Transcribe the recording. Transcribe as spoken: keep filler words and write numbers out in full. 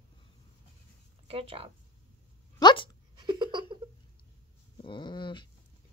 Good job. What? Mm.